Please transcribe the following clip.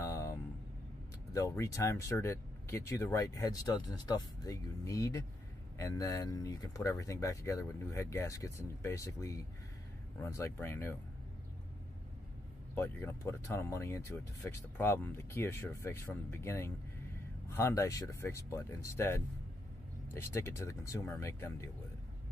They'll retime cert it, get you the right head studs and stuff that you need, and then you can put everything back together with new head gaskets, and it basically runs like brand new. But you're going to put a ton of money into it to fix the problem the Kia should have fixed from the beginning, Hyundai should have fixed, but instead they stick it to the consumer and make them deal with it.